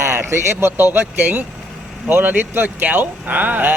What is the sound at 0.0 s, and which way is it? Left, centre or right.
Speech, right.